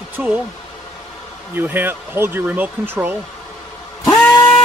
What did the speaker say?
The tool, you hold your remote control.